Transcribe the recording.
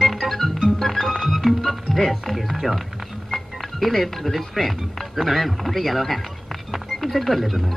This is George. He lives with his friend, the man with the yellow hat. He's a good little man.